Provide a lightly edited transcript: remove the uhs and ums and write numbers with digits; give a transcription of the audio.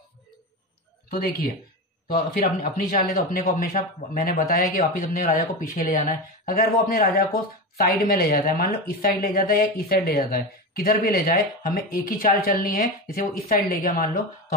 तो देखिए, तो फिर अपनी चाल है तो अपने को हमेशा मैंने बताया कि वापस अपने राजा को पीछे ले जाना है। अगर वो अपने राजा को साइड में ले जाता है, मान लो इस साइड ले जाता है या इस साइड ले जाता है, किधर भी ले जाए, हमें एक ही चाल चलनी है। जैसे वो इस साइड ले गया मान लो, तो।